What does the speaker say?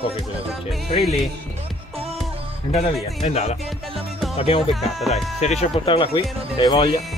Po' che cosa succede. Really? È andata via. È andata. L'abbiamo beccata, dai. Se riesci a portarla qui, se hai voglia.